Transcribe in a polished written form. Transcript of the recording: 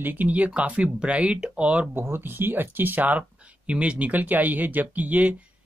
लेकिन ये काफ़ी ब्राइट और बहुत ही अच्छी शार्प इमेज निकल के आई है, जबकि ये